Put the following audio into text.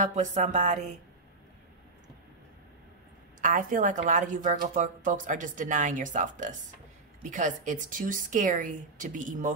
Up with somebody. I feel like a lot of you Virgo folks are just denying yourself this because it's too scary to be emotional.